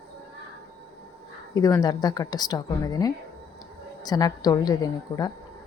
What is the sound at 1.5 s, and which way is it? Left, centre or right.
A woman's voice, centre.